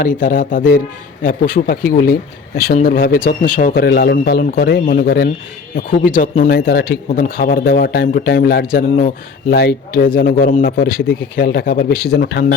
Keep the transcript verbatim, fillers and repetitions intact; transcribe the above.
তারা তাদের পশু পাখিগুলি সুন্দরভাবে যত্ন সহকারে লালন পালন করে। মনে করেন খুবই যত্ন নেয় তারা, ঠিক মতন খাবার দেওয়া, time to time light জ্বালানো, লাইট যেন গরম না পড়ে সেদিকে খেয়াল রাখা, আবার বেশি যেন ঠান্ডা।